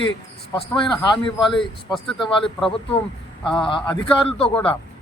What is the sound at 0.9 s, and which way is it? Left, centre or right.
A man's voice, centre.